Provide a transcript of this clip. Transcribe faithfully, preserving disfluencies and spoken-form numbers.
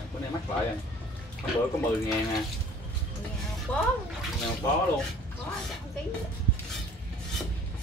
Bữa nay mắc lại rồi. Hôm bữa có mười ngàn à. Mười ngàn một bó. Ngàn một bó luôn. Bó chẳng ký.